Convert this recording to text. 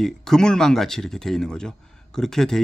그물망 같이 이렇게 되어 있는 거죠. 그렇게 돼.